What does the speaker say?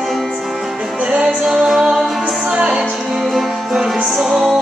If there's no one beside you when your soul.